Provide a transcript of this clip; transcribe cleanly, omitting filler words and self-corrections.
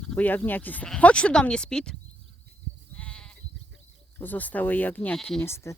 Bo jagniaki. Chodź tu do mnie, Speed. Zostały jagniaki niestety.